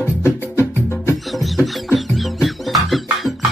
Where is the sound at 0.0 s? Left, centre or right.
Left.